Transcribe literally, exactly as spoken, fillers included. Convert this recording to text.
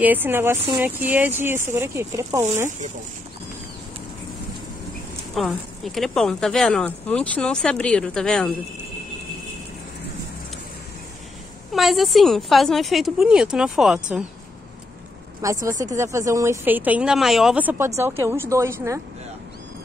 E esse negocinho aqui é de, segura aqui, crepom, né? Crepom. Ó, é crepom, tá vendo? Ó, muitos não se abriram, tá vendo? Mas assim, faz um efeito bonito na foto. Mas se você quiser fazer um efeito ainda maior, você pode usar o quê? Uns dois, né? É.